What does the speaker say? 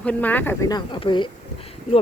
เพิ่นมาค่ะพี่น้องเอาไป